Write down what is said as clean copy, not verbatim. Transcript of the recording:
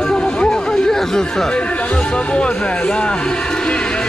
Плохо держится. Оно свободное, да.